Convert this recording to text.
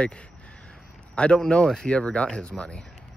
Like, I don't know if he ever got his money.